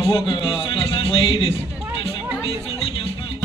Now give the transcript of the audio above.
Walk Classic Ladies.